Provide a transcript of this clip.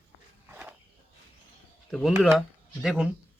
তো বন্ধুরা দেখুন।